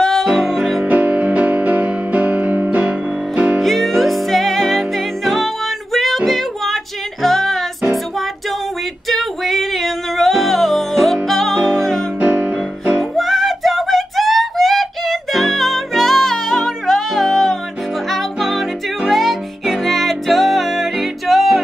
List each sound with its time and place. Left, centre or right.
0.0 s music: centre
0.8 s music: right
3.6 s music: centre
9.1 s music: centre
12.2 s music: right
13.1 s a sound: centre
18.1 s music: centre